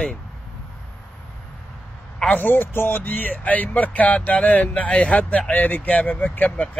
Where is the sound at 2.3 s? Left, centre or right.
Left.